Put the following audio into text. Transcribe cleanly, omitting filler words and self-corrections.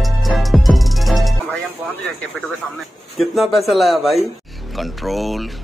भाई हम पहुंच गए केपीटू के सामने। कितना पैसा लाया भाई? कंट्रोल।